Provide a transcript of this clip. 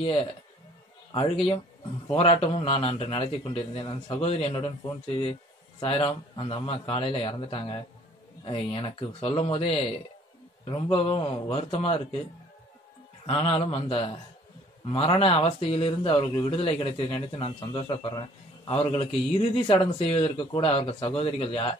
அழுகையும் போராட்டமும் நான் அன்று நடத்தி கொண்டிருந்தேன். அந்த சகோதரி என்னுடன் ஃபோன் செய்து, சாய்ராம், அந்த அம்மா காலையில் இறந்துட்டாங்க, எனக்கு சொல்லும் போதே ரொம்பவும் வருத்தமாக இருக்குது. ஆனாலும் அந்த மரண அவஸ்தையிலிருந்து அவர்கள் விடுதலை கிடைத்ததை நினைத்து நான் சந்தோஷப்படுறேன். அவர்களுக்கு இறுதி சடங்கு செய்வதற்கு கூட அவர்கள் சகோதரிகள்.